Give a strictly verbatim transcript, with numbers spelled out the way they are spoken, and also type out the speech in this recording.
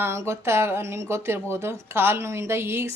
ಗೊತ್ತಾ ನಿಮ್ಗೆ ಗೊತ್ತಿರ್ಬೋದು, ಕಾಲು ನೋವಿಂದ ಈಗ.